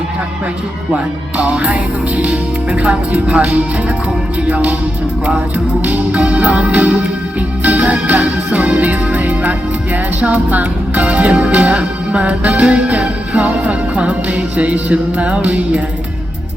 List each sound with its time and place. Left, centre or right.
0.9 s music: right
4.4 s speech: right
5.8 s music: right